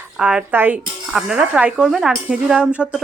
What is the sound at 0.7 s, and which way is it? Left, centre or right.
Speech, centre.